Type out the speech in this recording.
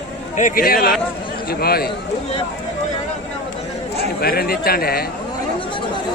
బర్రెని తెచ్చాండే.